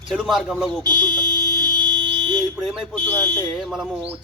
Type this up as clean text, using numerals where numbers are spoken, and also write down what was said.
చెడు మార్గంలో పోకుంటుంటారు. ఇప్పుడు ఏమైపోతుందంటే మనము.